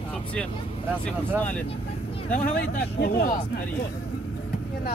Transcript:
Чтоб все узнали. Там говори так, голос, говори.